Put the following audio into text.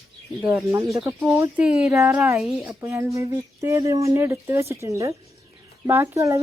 ഇതൊരെണ്ണം. ഇതൊക്കെ പൂ തീരാറായി. അപ്പോൾ ഞാൻ വിത്ത് ഇതിന് മുന്നേ എടുത്ത് വെച്ചിട്ടുണ്ട്. ബാക്കിയുള്ള.